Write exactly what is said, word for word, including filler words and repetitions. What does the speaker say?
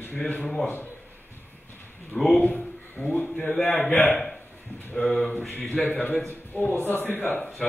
Scrieți frumos. Plug cu teleagă. Uh, și jilete aveți? O, s-a stricat. S-a